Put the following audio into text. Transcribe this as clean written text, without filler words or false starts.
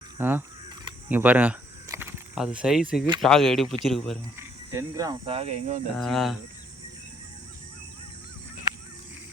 இங்கே பாருங்கள், அது சைஸுக்கு ஃப்ராக் எப்படி பிடிச்சிருக்கு பாருங்க. 10 கிராம் ஃப்ராக் எங்கே வந்து? ஆ.